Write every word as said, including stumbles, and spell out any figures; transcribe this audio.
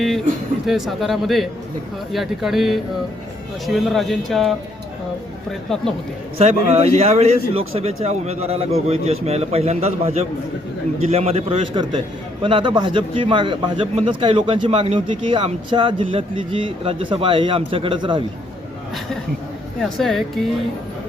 इथे साताऱ्यामध्ये अ, या ठिकाणी अ, शिवेंद्रराजेंच्या अ, प्रयत्नातनं होते. साहेब, अ, यावेळेस लोकसभेच्या उमेदवाराला घवघवीत यश मिळालं. पहिल्यांदाच भाजप जिल्ह्यामध्ये प्रवेश करते, पण आता भाजपची माग भाजपमधूनच काही लोकांची मागणी होती की आमच्या जिल्ह्यातली जी राज्यसभा आहे ही आमच्याकडेच राहावी. हे असं आहे की.